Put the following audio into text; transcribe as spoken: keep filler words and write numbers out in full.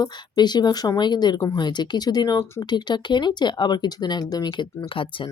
বেশিরভাগ সময় কিন্তু এরকম হয়েছে, কিছুদিন ও ঠিকঠাক খেয়ে নিচ্ছে, আবার কিছুদিন একদমই খাচ্ছে না।